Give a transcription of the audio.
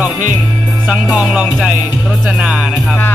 ร้องเพลงสังทองลองใจรจนานะครับ